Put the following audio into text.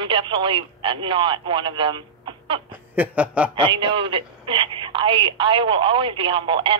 Definitely not one of them. I know that I will always be humble, and